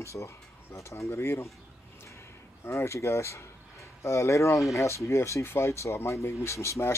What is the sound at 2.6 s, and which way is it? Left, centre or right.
Speech, left.